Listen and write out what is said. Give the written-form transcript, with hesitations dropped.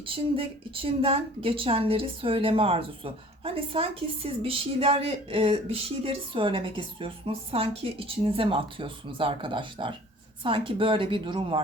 İçinden geçenleri söyleme arzusu. Hani sanki siz bir şeyleri söylemek istiyorsunuz. Sanki içinize mi atıyorsunuz arkadaşlar? Sanki böyle bir durum var.